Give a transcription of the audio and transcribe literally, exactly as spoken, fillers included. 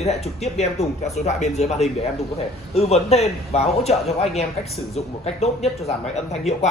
Liên hệ trực tiếp với em Tùng theo số điện thoại bên dưới màn hình để em Tùng có thể tư vấn thêm và hỗ trợ cho các anh em cách sử dụng một cách tốt nhất cho dàn máy âm thanh hiệu quả.